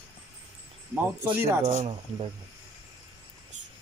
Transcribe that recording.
Mouth चलिरहेछ।